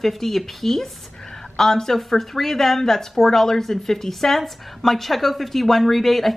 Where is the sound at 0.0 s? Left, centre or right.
Centre.